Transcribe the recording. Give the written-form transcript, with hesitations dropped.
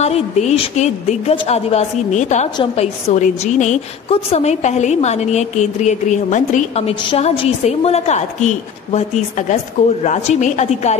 हमारे देश के दिग्गज आदिवासी नेता चंपई सोरेन जी ने कुछ समय पहले माननीय केंद्रीय गृह मंत्री अमित शाह जी से मुलाकात की। वह 30 अगस्त को रांची में आधिकारिक।